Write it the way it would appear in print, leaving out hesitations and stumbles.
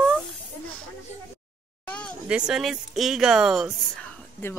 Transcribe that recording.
This one is eagles. Diba?